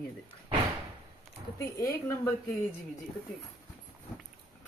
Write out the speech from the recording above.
ये देखो कति एक नंबर की जी कति।